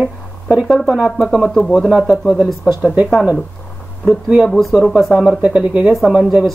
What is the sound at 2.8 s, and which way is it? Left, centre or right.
Speech, right.